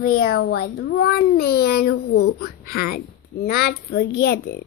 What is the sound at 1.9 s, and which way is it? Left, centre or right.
Speech, left.